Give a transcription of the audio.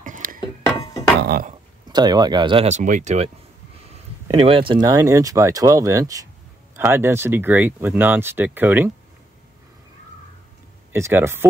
Tell you what, guys, that has some weight to it. Anyway, it's a 9-inch by 12-inch high-density grate with non-stick coating. It's got a